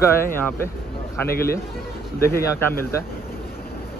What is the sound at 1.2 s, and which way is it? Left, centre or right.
Speech, left.